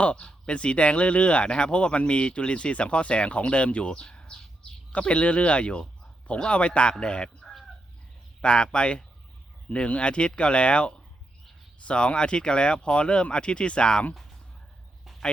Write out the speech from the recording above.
เป็นสีแดงเรื่อยๆนะครับเพราะว่ามันมีจุลินทรีย์สังเคราะห์แสงของเดิมอยู่ ก็เป็นเรื่อยๆอยู่ ผมก็เอาไปตากแดด ตากไป1 อาทิตย์ก็แล้ว2 อาทิตย์ก็แล้ว พอเริ่มอาทิตย์ที่3ไอ